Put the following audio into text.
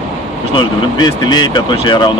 Deci nu știu, vreo 200 lei pe atunci era un